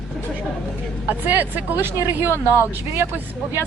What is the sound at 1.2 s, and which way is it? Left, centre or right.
Speech, right.